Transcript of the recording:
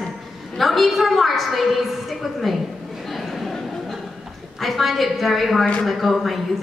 No need for a march, ladies. Stick with me. I find it very hard to let go of my youth.